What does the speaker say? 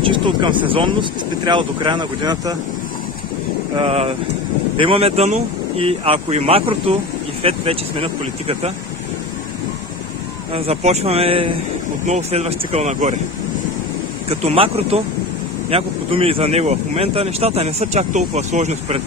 Чисто от към сезонност би трябвало до края на годината да имаме дъно и ако и макрото и ФЕД вече сменят политиката, започваме отново следващ цикъл нагоре. Като макрото, няколко думи и за него. В момента нещата не са чак толкова сложни според